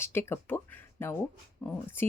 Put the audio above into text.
ಅಷ್ಟೇ ಕಪ್ಪು ನಾವು.